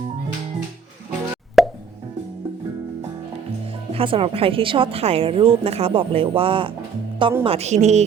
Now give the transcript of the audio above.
ถ้าสำหรับใครที่ชอบถ่ายรูปนะคะ บอกเลยว่าต้องมาที่นี่